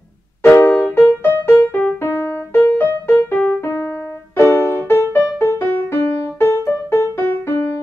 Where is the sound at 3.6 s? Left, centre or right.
Left.